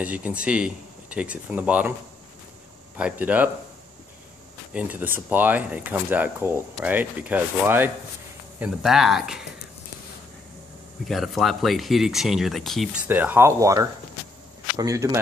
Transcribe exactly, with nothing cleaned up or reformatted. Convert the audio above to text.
As you can see, it takes it from the bottom, piped it up into the supply, and it comes out cold, right? Because why? In the back, we got a flat plate heat exchanger that keeps the hot water from your domestic.